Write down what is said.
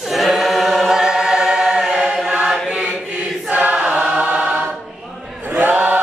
Crvena kitica.